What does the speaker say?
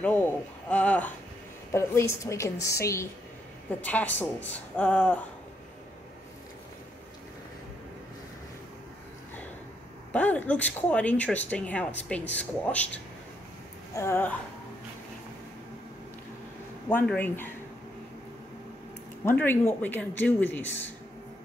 At all. But at least we can see the tassels. But it looks quite interesting how it's been squashed. Wondering what we're going to do with this.